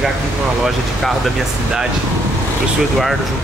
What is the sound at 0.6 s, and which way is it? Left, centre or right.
Speech, centre.